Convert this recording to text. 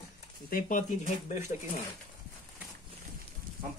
Não tem pontinho de gente besta aqui não. Vamos.